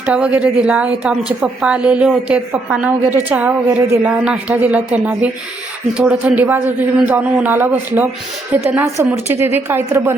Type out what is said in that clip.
नाश्ता वगैरे दिला. इथं आमचे पप्पा आलेले होते, पप्पांना वगैरे चहा वगैरे दिला, नाश्ता दिला त्यांना बी. आणि थोडं थंडी वाजत होती म्हणून जाऊन उन्हाला बसलो. इथं ना समोरची दिदी काय तर.